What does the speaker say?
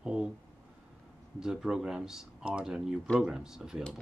All the programs. Are there new programs available?